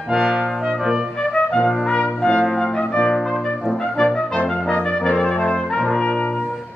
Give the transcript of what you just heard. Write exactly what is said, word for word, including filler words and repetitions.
(no speech)